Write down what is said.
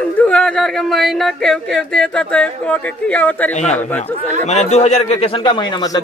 2000 के महीना के देता तो को के किया होता बाल बच्चा संगे। माने 2000 के कैसन का महीना मतलब?